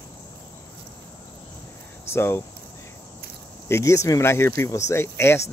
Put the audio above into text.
So it gets me when I hear people say, ask